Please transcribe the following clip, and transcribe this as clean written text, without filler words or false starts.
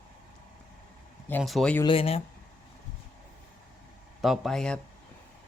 ยังสวยอยู่เลยนะครับ ต่อไปครับ